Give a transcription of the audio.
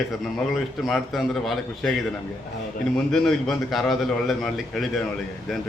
Sir, ನಮ್ಮ ಮಗಳು ಇಷ್ಟು ಮಾಡ್ತಾ ಅಂದ್ರೆ ಭಾಳ ಖುಷಿಯಾಗಿದೆ ನಮಗೆ. ಇನ್ನು ಮುಂದೆನೂ ಇಲ್ಲಿ ಬಂದು ಕಾರವಾರದಲ್ಲಿ ಒಳ್ಳೇದು ಮಾಡ್ಲಿಕ್ಕೆ ಹೇಳಿದ್ದೇನೆ ಅವಳಿಗೆ ಜನರಿಗೆ.